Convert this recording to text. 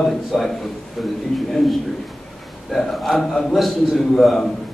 Site for the teaching industry. That I've listened to.